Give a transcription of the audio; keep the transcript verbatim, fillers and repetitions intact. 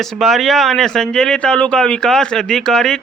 બારિયા અને સંજેલી તાલુકા વિકાસ અધિકારી.